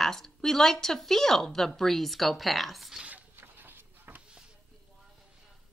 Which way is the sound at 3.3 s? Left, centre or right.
Right.